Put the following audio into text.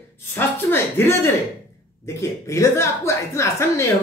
सच में धीरे धीरे देखिए, पहले तो आपको इतना आसान नहीं होगा।